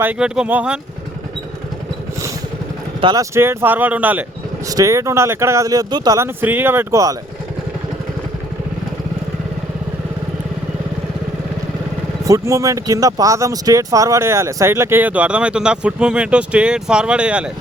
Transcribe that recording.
పైకి పెట్టుకో మోహన్. తల స్ట్రేట్ ఫార్వర్డ్ ఉండాలి, స్ట్రేట్ ఉండాలి, ఎక్కడ కదిలేయద్దు. తలని ఫ్రీగా పెట్టుకోవాలి. ఫుట్ మూమెంట్ కింద పాదం స్ట్రేట్ ఫార్వర్డ్ వేయాలి, సైడ్లోకి వేయొద్దు. అర్థమవుతుందా? Foot moment straight forward వేయాలి.